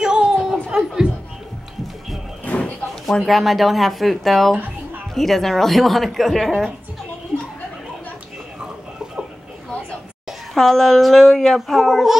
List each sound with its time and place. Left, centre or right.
0.0 s a sound: centre
2.4 s music: left
3.3 s a child's voice: centre
10.5 s a child's voice: centre